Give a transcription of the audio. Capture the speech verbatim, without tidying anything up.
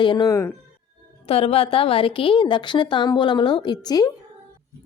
తరువాత వారికి దక్షిణ తాంబూలములు ఇచ్చి.